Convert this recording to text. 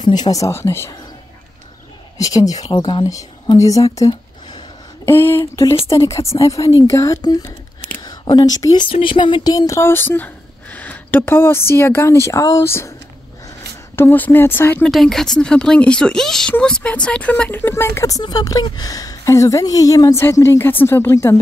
Ich weiß auch nicht. Ich kenne die Frau gar nicht. Und die sagte, du lässt deine Katzen einfach in den Garten und dann spielst du nicht mehr mit denen draußen. Du powerst sie ja gar nicht aus. Du musst mehr Zeit mit deinen Katzen verbringen. Ich so, ich muss mehr Zeit mit meinen Katzen verbringen. Also wenn hier jemand Zeit mit den Katzen verbringt, dann